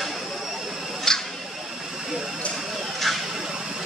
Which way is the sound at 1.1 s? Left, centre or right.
Centre.